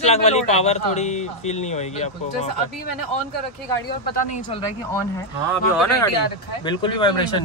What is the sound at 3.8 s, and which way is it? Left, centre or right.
Speech, left.